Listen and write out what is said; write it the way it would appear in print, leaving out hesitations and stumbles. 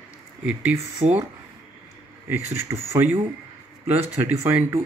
84 x raise to 5 plus 35 into.